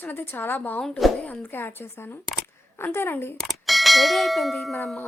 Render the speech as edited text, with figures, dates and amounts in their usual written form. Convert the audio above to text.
అనేది చాలా బాగుంటుంది, అందుకే యాడ్ చేశాను. అంతేనండి, రెడీ అయిపోయింది మన.